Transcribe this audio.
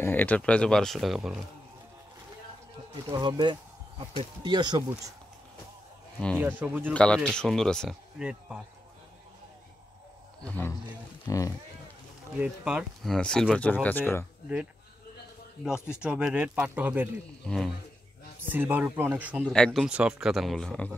এটার প্রাইসও 1200 টাকা পড়বে। এটা হবে আপনার টিয়া সবুজ, টিয়া সবুজের কালারটা সুন্দর আছে। রেড পার, রেড পার, হ্যাঁ, সিলভার জরির কাজ করা। রেড ব্লাউজ পিসটা হবে রেড, পাড়টা হবে রেড। সিলভার উপর অনেক সুন্দর, একদম সফট কাতানগুলো।